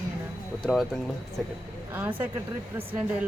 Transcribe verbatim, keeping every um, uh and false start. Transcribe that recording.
ഉത്തരവാദിത്തങ്ങൾ സെക്രട്ടറി. ആ, secretary, president.